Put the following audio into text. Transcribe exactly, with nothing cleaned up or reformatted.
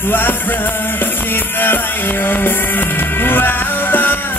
ว่าเธอคิดอะไรอยู่ แววตา